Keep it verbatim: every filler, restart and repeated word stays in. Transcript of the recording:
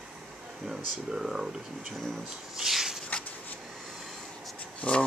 Yeah, see there they are with the huge hands. So.